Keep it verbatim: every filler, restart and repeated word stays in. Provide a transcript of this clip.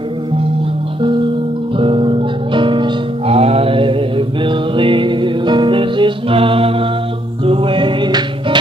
I believe this is not the way.